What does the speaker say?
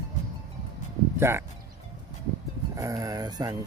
จะ สั่ง